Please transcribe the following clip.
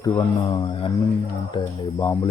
1 mm ఉంటాయండి బాంబులు.